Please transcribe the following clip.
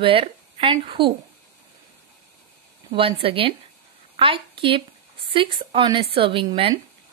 Where and who. Once again, I keep 6 honest serving men.